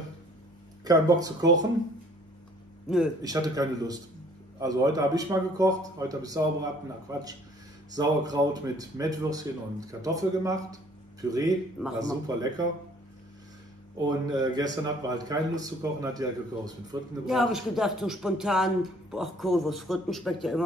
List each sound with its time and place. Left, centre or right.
0.8 s speech: centre
2.9 s speech: centre
14.0 s speech: centre